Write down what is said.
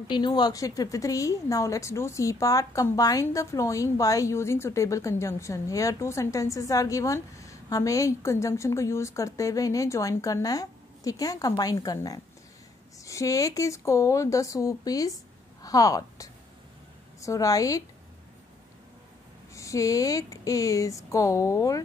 Continue worksheet 53. Now let's do C part. Combine the following by using suitable conjunction. Here two sentences are given. हमें conjunction को use करते हुए इन्हें join करना है, ठीक है, combine करना है। Shake is cold, the soup is hot. So write shake is cold.